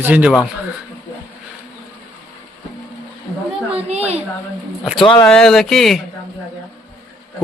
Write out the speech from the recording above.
झंडू balm. चल आएगा की।